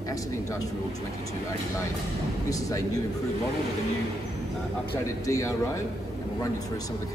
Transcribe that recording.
Asset Industrial 2288. This is a new improved model with a new updated DRO, and we'll run you through some of the